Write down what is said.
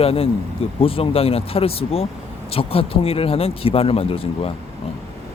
그 보수정당이라는 탈을 쓰고 적화 통일을 하는 기반을 만들어준 거야.